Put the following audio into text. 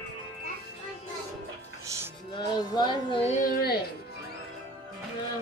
That's not as light on either end.